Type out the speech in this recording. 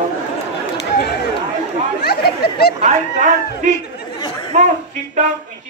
I can't sit. No, sit down.